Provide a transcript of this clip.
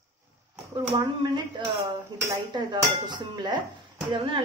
ஒரு 1 மினிட் இது லைட்டாக இதாகட்டும் சிம்மில். இதை வந்து நான்